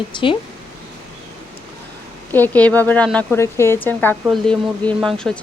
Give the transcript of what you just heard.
নিচ্ছি। কে কে এইভাবে রান্না করে খেয়েছেন কাঁকরোল দিয়ে মুরগির মাংস?